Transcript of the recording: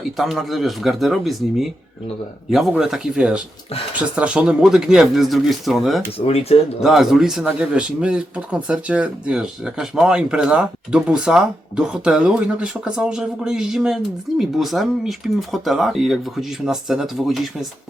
I tam nagle, wiesz, w garderobie z nimi, No tak. ja w ogóle taki, wiesz, przestraszony, młody, gniewny z drugiej strony. Z ulicy? No, Tak, z ulicy nagle, wiesz, i my pod koncercie, wiesz, jakaś mała impreza, do busa, do hotelu i nagle się okazało, że w ogóle jeździmy z nimi busem i śpimy w hotelach. I jak wychodziliśmy na scenę, to wychodziliśmy z